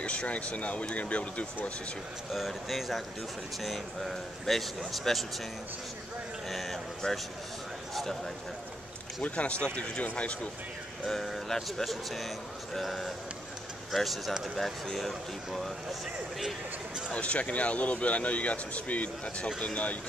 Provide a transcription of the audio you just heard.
Your strengths and what you're going to be able to do for us this year. The things I could do for the team, basically special teams and reverses, stuff like that. What kind of stuff did you do in high school? A lot of special teams, reverses out the backfield, deep balls. I was checking you out a little bit. I know you got some speed. That's something you